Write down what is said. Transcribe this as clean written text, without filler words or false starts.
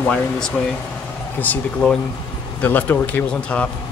Wiring this way. You can see the glowing, the leftover cables on top.